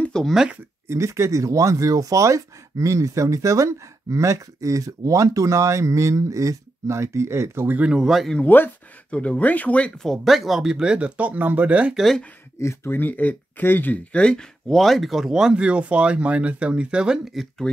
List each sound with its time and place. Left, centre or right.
0.3 s speech: centre
0.8 s speech: right
8.0 s speech: centre
8.4 s speech: left
9.9 s speech: centre; by 11.9 s right
11.9 s speech: centre
12.5 s speech: left
14.1 s speech: centre
17.3 s speech: centre